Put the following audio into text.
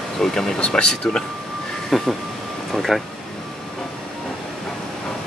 So we can make a spicy tuna. Okay.